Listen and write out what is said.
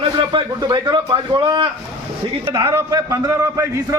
50 रुपये, गुड्डू भाई करो, पाच गोळा. ठीक आहे, 10 रुपये, 15 रुपये, 20.